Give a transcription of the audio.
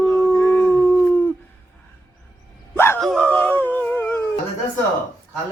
খালেদ আছো?